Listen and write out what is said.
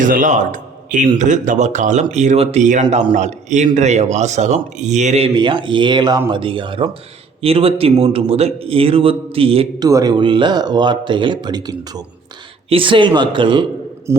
The Lord. இன்று தவக்காலம் 22ஆம் நாள். இன்றைய வாசகம் எரேமியா 7ஆம் அதிகாரம் 23 முதல் 28 வரை உள்ள வார்த்தைகளை படிக்கின்றோம். இஸ்ரேல் மக்கள்.